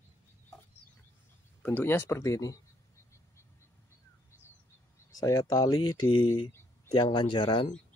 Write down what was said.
Bentuknya seperti ini. Saya tali di tiang lanjaran.